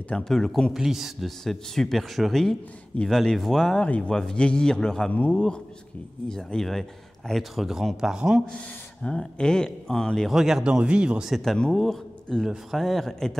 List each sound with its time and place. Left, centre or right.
0.1 s a man's voice: centre
0.7 s speech: centre
1.4 s speech: centre
3.8 s a man's voice: left
4.1 s a man's voice: centre
5.1 s a man's voice: left; by 8.2 s centre
9.0 s a man's voice: centre
10.3 s speech: centre
10.6 s speech: centre
11.2 s a man's voice: centre